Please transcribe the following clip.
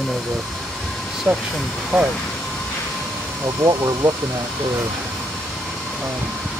Of a section cut of what we're looking at there.